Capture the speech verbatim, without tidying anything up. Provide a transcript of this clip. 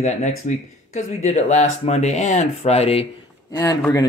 That next week because we did it last Monday and Friday, and we're gonna